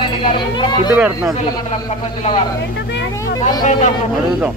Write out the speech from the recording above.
Food పెడుతున్నారు చూడు, అడుగుదాం.